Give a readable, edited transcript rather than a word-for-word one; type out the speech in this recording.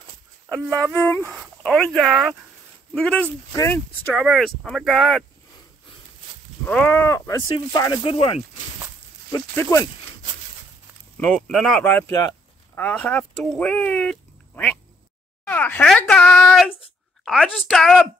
I love them. Oh yeah. Look at those green strawberries. Oh my god. Oh, let's see if we find a good one. Good big one. Nope, they're not ripe yet. I'll have to wait. Hey guys! I just got a